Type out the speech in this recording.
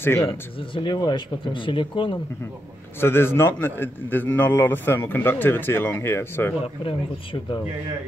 Sealant. Да, заливаешь потом силиконом. So there's not a lot of thermal conductivity along here. So Да, прям вот сюда вот.